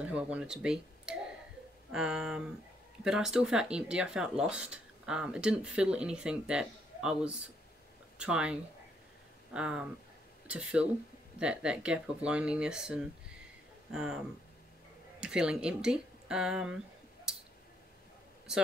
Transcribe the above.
And who I wanted to be. But I still felt empty. I felt lost. It didn't fill anything that I was trying to fill, that gap of loneliness and feeling empty. So